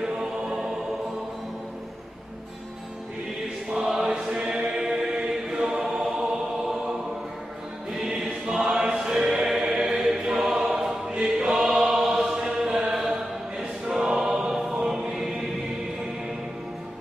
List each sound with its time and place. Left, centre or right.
0.4 s music: centre
3.6 s chant: centre
6.0 s music: centre
7.9 s choir: centre
9.5 s choir: centre